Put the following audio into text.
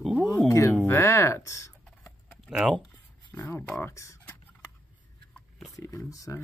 Look at that. Now? Now box. That's the inside.